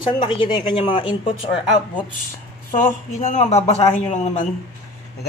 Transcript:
Saan makikita yung kanyang mga inputs or outputs? So, yun na naman, babasahin nyo lang naman.